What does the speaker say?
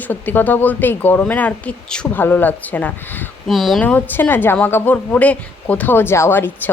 সত্যি কথা বলতে এই গরমে না আর কিচ্ছু ভালো লাগছে না, মনে হচ্ছে না জামা কাপড় পরে কোথাও যাওয়ার ইচ্ছা।